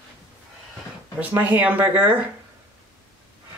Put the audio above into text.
There's my hamburger.